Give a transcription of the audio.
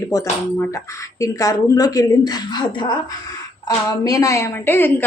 వెళ్ళిపోతారనమాట. ఇంకా రూమ్లోకి వెళ్ళిన తర్వాత మీనా ఏమంటే ఇంకా.